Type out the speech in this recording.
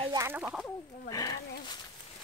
Ra nó bỏ của mình anh em.